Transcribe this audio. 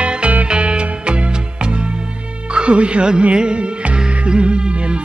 고향의 흙냄새.